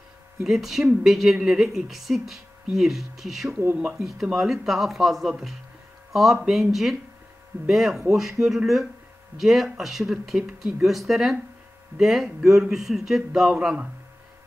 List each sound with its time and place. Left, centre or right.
0.4 s speech: centre
3.4 s speech: right
3.9 s speech: centre